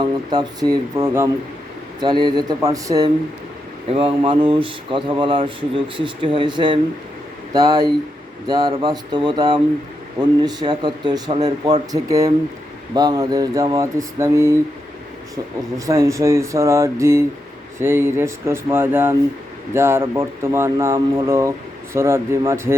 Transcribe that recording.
তাফসির প্রোগ্রাম চালিয়ে যেতে পারছেন এবং মানুষ কথা বলার সুযোগ সৃষ্টি হয়েছে। তাই যার বাস্তবতা 1971 সালের পর থেকে বাংলাদেশ জামায়াতে ইসলামী হোসাইন শহীদ সোহরাওয়ার্দী সেই রেসকোর্স ময়দান, যার বর্তমান নাম হলো সোহরাওয়ার্দী মাঠে।